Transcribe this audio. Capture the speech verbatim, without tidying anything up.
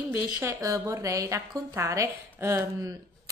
Invece eh, vorrei raccontare ehm,